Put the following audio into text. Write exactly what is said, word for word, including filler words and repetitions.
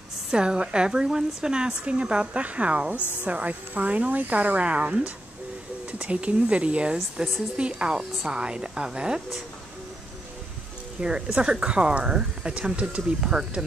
So everyone's been asking about the house, so I finally got around to taking videos. This is the outside of it. Here is our car, attempted to be parked in